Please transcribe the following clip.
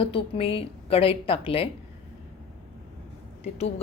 तूप मी कढईत टाकलं आहे. ते तूप.